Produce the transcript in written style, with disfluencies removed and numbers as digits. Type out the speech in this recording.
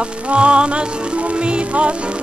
Promise to meet us.